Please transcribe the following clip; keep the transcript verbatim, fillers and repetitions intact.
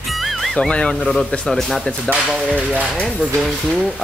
So ngayon, road test na ulit natin sa Davao area and we're going to